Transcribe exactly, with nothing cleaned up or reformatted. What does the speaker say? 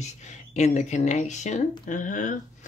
In the connection. Uh-huh.